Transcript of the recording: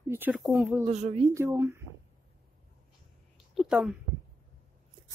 Вечерком выложу видео. Ну, там.